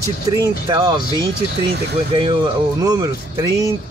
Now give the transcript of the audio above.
30, ó, 20, 30, ganhou o número 30.